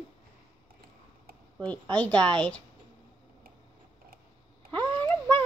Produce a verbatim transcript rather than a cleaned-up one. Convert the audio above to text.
Wait, I died.